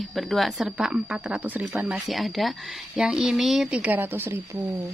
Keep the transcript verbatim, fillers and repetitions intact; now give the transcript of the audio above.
Berdua serba empat ratus ribuan masih ada. Yang ini tiga ratus ribu.